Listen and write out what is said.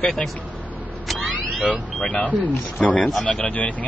Okay, thanks. So, right now, No hands? I'm not going to do anything.